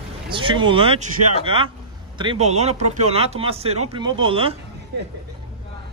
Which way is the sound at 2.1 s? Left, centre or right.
Centre.